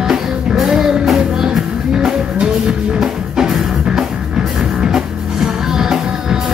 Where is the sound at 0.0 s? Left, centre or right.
Centre.